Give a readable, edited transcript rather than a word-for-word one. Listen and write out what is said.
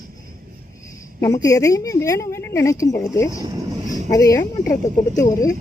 நமக்கு எதையுமே வேணும் வேணும்னு நினைக்கும் பொழுது அது ஏமாற்றத்தை கொடுத்து ஒரு